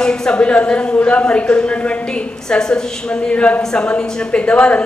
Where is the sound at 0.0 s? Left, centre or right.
Centre.